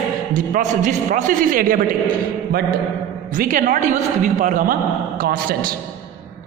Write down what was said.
this process is adiabatic, but we cannot use PV power gamma constant.